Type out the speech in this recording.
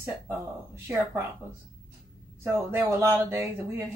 sharecroppers. So there were a lot of days that we didn't